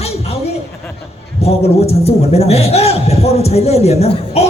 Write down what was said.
เอางี้ พ่อก็รู้ว่าฉันสู้มันไม่ได้ แต่พ่อต้องใช้เล่ห์เหลี่ยมนะ โอ